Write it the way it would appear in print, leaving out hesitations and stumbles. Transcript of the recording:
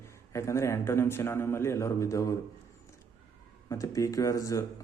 ಯಾಕಂದರೆ ಆ್ಯಂಟೋನಿಮ್, ಸಿನಾನಿಮಲ್ಲಿ ಎಲ್ಲರೂ ಬಿದ್ದೋಗೋದು. ಮತ್ತು PQRS.